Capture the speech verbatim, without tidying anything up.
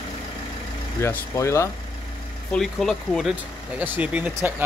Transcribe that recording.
Rear spoiler, fully colour coded, like I say, being the Tekna.